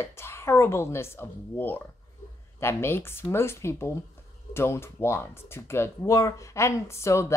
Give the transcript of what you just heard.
Terribleness of war that makes most people don't want to go to war, and so